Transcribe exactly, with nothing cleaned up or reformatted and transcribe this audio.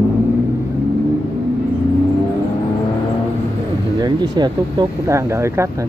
Những chiếc xe túc túc đang đợi khách này.